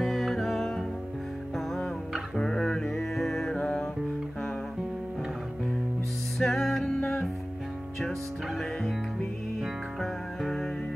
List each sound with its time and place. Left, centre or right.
0.0 s music: centre
2.3 s music: centre
3.5 s music: left
6.4 s music: centre
10.4 s music: centre